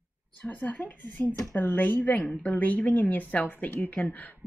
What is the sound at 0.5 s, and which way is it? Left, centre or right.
A woman's voice, left.